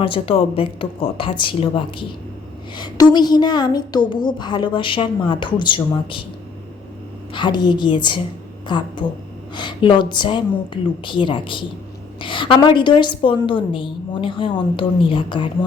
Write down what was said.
যত অব্যক্ত কথা ছিল বাকি। তুমি হীনা আমি তবুও ভালোবাসার মাধুর্য মাখি। হারিয়ে গিয়েছে কাব্য, লজ্জায় মুখ লুকিয়ে রাখি। আমার হৃদয়ের স্পন্দন নেই, মনে হয় অন্তর নিরাকার।